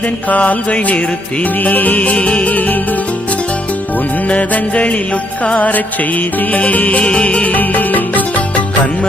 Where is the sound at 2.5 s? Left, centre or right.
Left.